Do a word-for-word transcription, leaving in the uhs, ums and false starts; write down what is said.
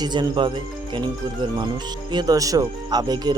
Oxygen পাবে ক্যানিং পূর্বের মানুষ। প্রিয় দর্শক, আবেগের।